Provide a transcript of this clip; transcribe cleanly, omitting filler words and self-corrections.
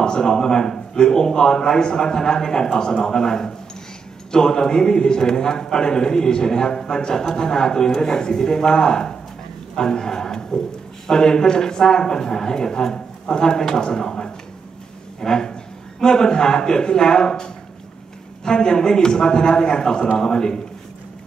อบสนองกับมัน หรือองค์กรไร้สมรรถนะในการตอบสนองกับมัน โจทย์เหล่านี้ไม่อยู่เฉยๆนะครับ ประเด็นเหล่านี้ไม่อยู่เฉยๆนะครับ มันจะพัฒนาตัวเองด้วยกันสิ่งที่เรียกว่า ปัญหา ประเด็นก็จะสร้างปัญหาให้กับท่าน เพราะท่านไม่ตอบสนองมัน เห็นไหมเมื่อปัญหาเกิดขึ้นแล้ว ท่านยังไม่มีสมรรถนะในการตอบสนองกับมันอีก